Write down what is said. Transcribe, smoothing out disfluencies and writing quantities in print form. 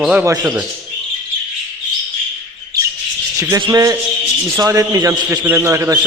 Başladı. Çiftleşme müsaade etmeyeceğim çiftleşmelerine arkadaşlar.